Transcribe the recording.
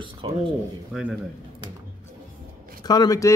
おお、ないないない。 Connor McDavid.